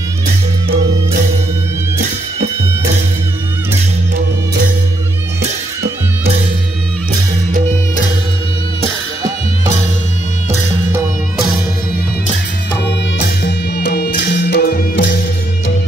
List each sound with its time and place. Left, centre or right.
13.2 s music: left